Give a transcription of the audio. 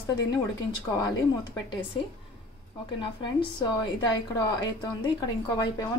దీన్ని ఉడికించుకోవాలి మూత పెట్టేసి. ఓకేనా ఫ్రెండ్స్? సో ఇది ఇక్కడ అవుతుంది. ఇక్కడ ఇంకో వైపు ఏమో.